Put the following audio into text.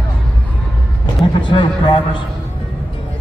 Keep it safe, drivers.